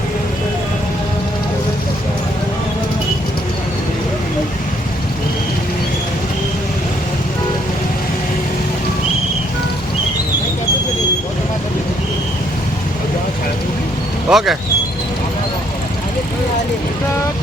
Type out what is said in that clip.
Okay.